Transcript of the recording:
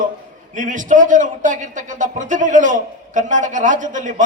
ನೀವು ಎಷ್ಟೋ ಜನ ಹುಟ್ಟಾಕಿರ್ತಕ್ಕಂಥ ಪ್ರತಿಭೆಗಳು ಕರ್ನಾಟಕ ರಾಜ್ಯದಲ್ಲಿ.